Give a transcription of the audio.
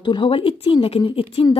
طول هو ال 18، لكن ال 18 ده.